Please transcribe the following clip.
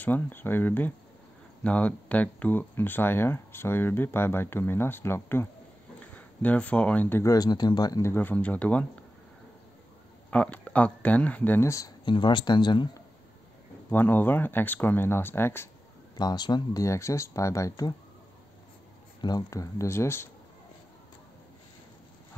1, so it will be, now take 2 inside here, so it will be pi by 2 minus log 2. Therefore our integral is nothing but integral from 0 to 1 arctan, then is inverse tangent 1 over x square minus x plus 1 dx is pi by 2 log 2. This is.